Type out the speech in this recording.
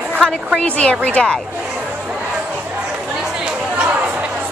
Kind of crazy every day.